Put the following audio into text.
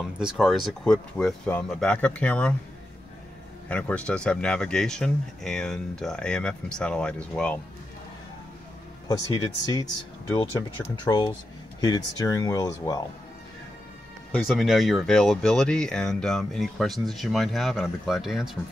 This car is equipped with a backup camera, and of course does have navigation and AM/FM satellite as well. Plus heated seats, dual temperature controls, heated steering wheel as well. Please let me know your availability and any questions that you might have, and I'll be glad to answer them.